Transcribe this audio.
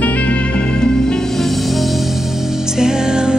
Tell